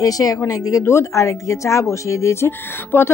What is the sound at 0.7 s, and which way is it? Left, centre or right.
Speech, left.